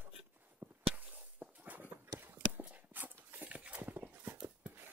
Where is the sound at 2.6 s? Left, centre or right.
Right.